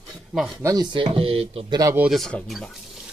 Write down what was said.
まあ、何せ、べらぼうですからね、今。